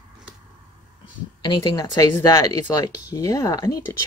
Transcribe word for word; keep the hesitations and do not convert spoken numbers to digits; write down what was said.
Anything that says that is like, yeah, I need to check.